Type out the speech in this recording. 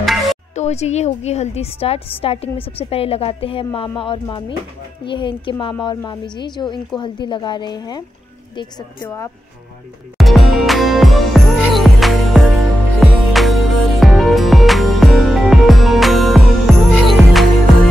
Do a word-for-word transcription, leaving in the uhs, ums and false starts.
तो जी ये होगी हल्दी स्टार्ट। स्टार्टिंग में सबसे पहले लगाते हैं मामा और मामी। ये है इनके मामा और मामी जी जो इनको हल्दी लगा रहे हैं, देख सकते हो आप।